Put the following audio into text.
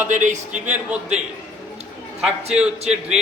আমাদের এই স্কিমের মধ্যে থাকছে হচ্ছে ড্রেন।